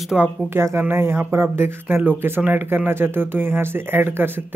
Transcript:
तो आपको क्या करना है, यहाँ पर आप देख सकते हैं लोकेशन ऐड करना चाहते हो तो यहाँ से ऐड कर सकते।